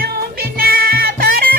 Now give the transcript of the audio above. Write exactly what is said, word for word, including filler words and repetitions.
Umbina.